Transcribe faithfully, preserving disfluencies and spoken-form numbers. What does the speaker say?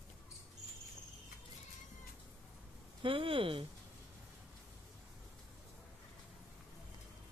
Hmm.